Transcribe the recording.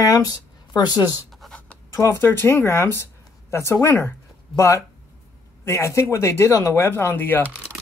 Grams versus 12, 13 grams, that's a winner. But I think what they did on the web, on the